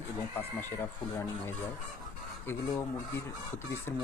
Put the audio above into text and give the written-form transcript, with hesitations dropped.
এবং 5 মাসে এরা ফুল রানিং হয়ে যায়। এগুলো মুরগির প্রতি পিসের।